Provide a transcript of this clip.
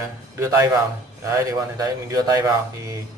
Đưa tay vào. Đấy, thì các bạn thấy mình đưa tay vào thì.